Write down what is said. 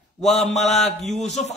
Waa Malaag Yuusuf.